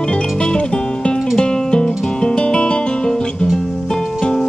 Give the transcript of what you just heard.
(no speech)